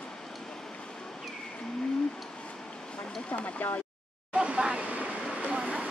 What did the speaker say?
បាញ់ទៅចាំមកចយ។